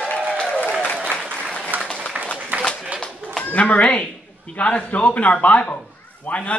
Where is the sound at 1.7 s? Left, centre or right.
Right.